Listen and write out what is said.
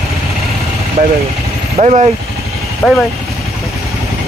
Bye bye bye bye bye bye.